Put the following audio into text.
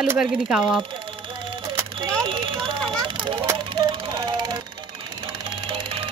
चालू करके दिखाओ आप।